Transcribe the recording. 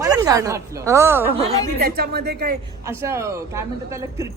गाणं. वाटलं. हो. आणि त्याच्यामध्ये काय असं काय म्हणतात त्याला.